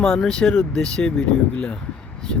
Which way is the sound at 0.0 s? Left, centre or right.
Centre.